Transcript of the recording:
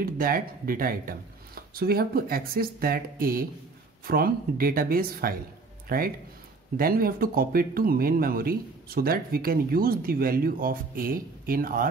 That data item. So we have to access that A from database file, right? Then we have to copy it to main memory so that we can use the value of A in our